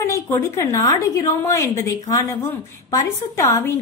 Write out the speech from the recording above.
கொடுக்க நாடுகிறோமா என்பதை காணவும் பரிசுத்த ஆவியின்.